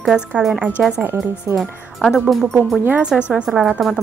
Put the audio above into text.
Juga sekalian aja saya irisin. Untuk bumbu-bumbunya sesuai selera teman-teman.